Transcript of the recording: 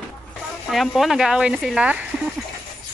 Ayan po, nag-aaway na sila.